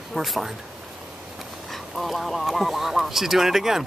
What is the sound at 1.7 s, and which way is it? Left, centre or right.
Speech, centre.